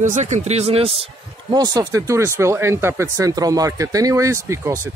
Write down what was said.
The second reason is most of the tourists will end up at Central Market anyways, because it